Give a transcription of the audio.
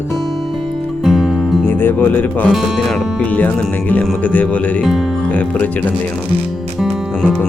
ഇനി ഇതേപോലെ ഒരു പാത്രത്തിന് അടപ്പില്ല എന്നുണ്ടെങ്കിൽ നമുക്ക് ഇതേപോലെ ഒരു പേപ്പർ വെച്ചിട്ട് എന്ത് ചെയ്യണം, നമുക്കൊന്ന്.